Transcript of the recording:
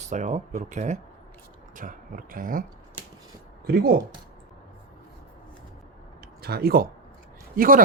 있어요. 요렇게. 자, 요렇게. 그리고 자, 이거랑.